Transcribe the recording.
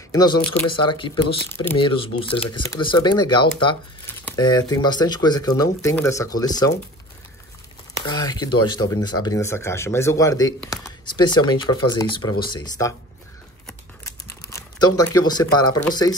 E nós vamos começar aqui pelos primeiros boosters aqui. Essa coleção é bem legal, tá? Tem bastante coisa que eu não tenho dessa coleção. Ai, que dó de estar abrindo essa caixa. Mas eu guardei especialmente pra fazer isso pra vocês, tá? Então daqui eu vou separar pra vocês.